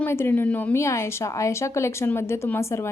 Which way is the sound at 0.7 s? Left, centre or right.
Left.